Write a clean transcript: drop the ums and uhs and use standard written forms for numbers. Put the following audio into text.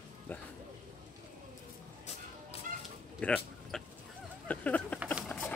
Yeah.